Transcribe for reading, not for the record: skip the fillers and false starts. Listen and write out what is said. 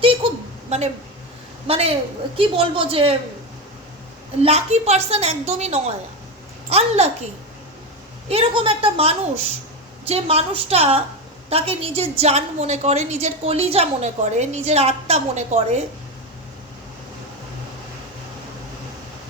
খুব মানে মানে কি বলবো যে লাকি পার্সন একদমই নয়, আনলাকি। এরকম একটা মানুষ, যে মানুষটা তাকে নিজের জান মনে করে, নিজের কলিজা মনে করে, নিজের আত্মা মনে করে।